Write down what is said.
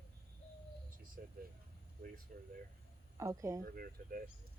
She said the police were there earlier today.